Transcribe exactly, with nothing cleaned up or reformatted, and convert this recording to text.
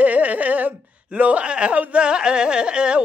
لو أو ذا.